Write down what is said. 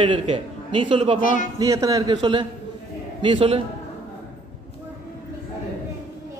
7 இருக்கு. நீ சொல்லு பாப்போம், நீ எத்தனை இருக்கு சொல்லு, நீ சொல்லு.